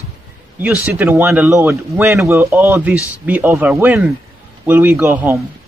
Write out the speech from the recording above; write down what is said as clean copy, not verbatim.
You sit and wonder, Lord, when will all this be over? When will we go home?